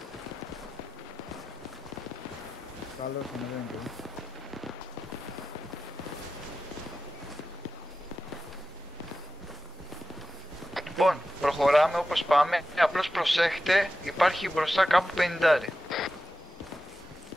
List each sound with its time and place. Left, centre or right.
3.0 s speech: centre
10.7 s a man's voice: centre